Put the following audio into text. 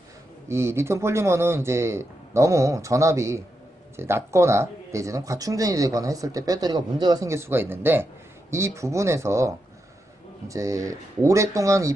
이 리튬 폴리머는 이제 너무 전압이 이제 낮거나 내지는 과충전이 되거나 했을 때 배터리가 문제가 생길 수가 있는데, 이 부분에서 이제 오랫동안 이